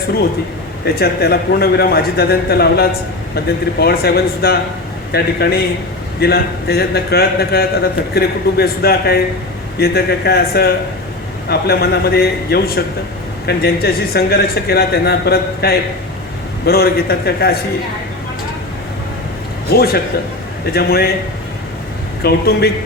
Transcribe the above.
सुरू होती, त्याच्यात त्याला पूर्णविराम अजितदादांनी तर लावलाच, मध्यंतरी पवारसाहेबांनी सुद्धा त्या ठिकाणी दिला. त्याच्यातनं कळत न कळत आता तटकरे कुटुंबीयसुद्धा काय येतं का काय असं आपल्या मनामध्ये येऊ शकतं, कारण ज्यांच्याशी संघर्ष केला त्यांना परत काय बरोबर घेतात का काय अशी होऊ शकतं. त्याच्यामुळे कौटुंबिक.